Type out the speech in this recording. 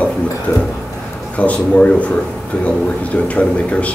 Compliment Councillor Moriaux for doing all the work he's doing, trying to make our